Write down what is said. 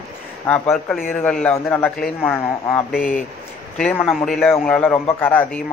பற்கள் ஈறுகளில் வந்து நல்லா க்ளீன் பண்ணணும். அப்படி க்ளீன் பண்ண முடியல உங்களால், ரொம்ப கறை அதிகமாக.